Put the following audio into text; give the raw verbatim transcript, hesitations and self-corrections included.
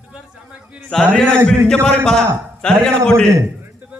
சரியான experience. இங்க பாருங்க பாலா, சரியான போட்டி.